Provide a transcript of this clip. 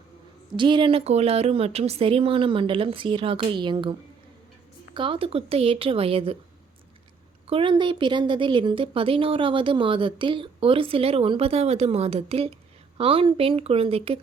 ஜீரண கோளாறு மற்றும் செரிமான மண்டலம் சீராக இயங்கும். காது குத்த ஏற்ற வயது: குழந்தை பிறந்ததில் இருந்து 11வது மாதத்தில், ஒரு சிலர் 9வது மாதத்தில் ஆண் பெண் குழந்தைக்கு.